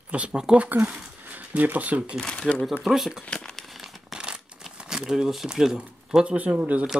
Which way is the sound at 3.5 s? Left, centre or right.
Centre.